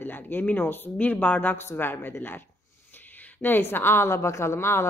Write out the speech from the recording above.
Yemin olsun bir bardak su vermediler. Neyse ağla bakalım ağla.